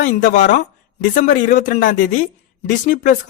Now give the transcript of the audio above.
இந்த வாரம் டிசம்பர் 22ஆம் தேதி டிஸ்னி பிளஸ்.